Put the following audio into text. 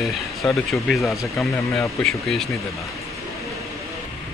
24,500 से कम में हमने आपको शोकेस नहीं देना।